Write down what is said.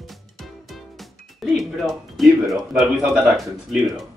Libro. Libro, but without that accent. Libro.